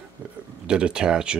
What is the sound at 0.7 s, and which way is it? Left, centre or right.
Speech, centre.